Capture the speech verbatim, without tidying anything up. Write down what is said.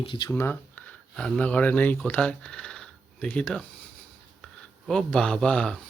কিছু না, রান্নাঘরে নেই, কোথায় দেখি তো। ও বাবা।